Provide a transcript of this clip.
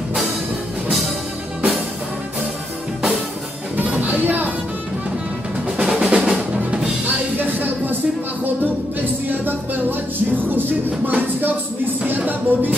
აია! აიღე ხელფასი პახო თუ პენსია და ყველა ჯიხურში მაინც გაქვს მისია და მოდი.